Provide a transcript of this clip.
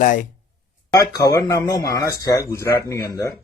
ખબર નામનો માણસ છે ગુજરાતની અંદર.